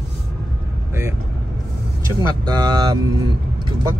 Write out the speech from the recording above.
Đây, trước mặt cực Bắc.